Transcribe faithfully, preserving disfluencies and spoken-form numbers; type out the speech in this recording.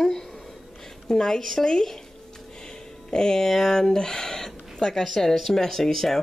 Nicely. And like I said, it's messy, so.